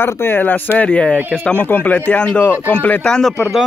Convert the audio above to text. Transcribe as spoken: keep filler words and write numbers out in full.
Parte de la serie que estamos completeando, completando, perdón.